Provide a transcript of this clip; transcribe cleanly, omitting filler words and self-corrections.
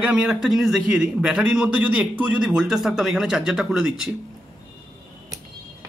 আমি আর একটা জিনিস দেখিয়ে দিই, ব্যাটারির মধ্যে যদি একটুও যদি ভোল্টেজ থাকতো, আমি এখানে চার্জারটা খুলে দিচ্ছি।